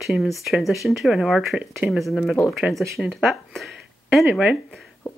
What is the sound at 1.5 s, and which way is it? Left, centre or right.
Speech, centre.